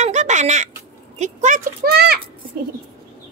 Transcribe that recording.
Các bạn ạ. Thích quá, thích quá.